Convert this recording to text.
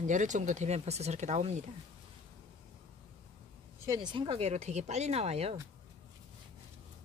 열흘 정도 되면 벌써 저렇게 나옵니다. 수연이 생각외로 되게 빨리 나와요.